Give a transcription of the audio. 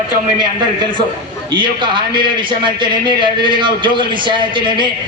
మీ అందరికీ తెలుసు. ఈ యొక్క హామీల విషయం అయితేనేమి, అదేవిధంగా ఉద్యోగుల విషయం అయితేనేమి,